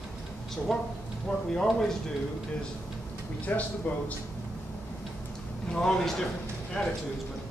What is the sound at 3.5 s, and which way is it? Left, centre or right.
Speech, left.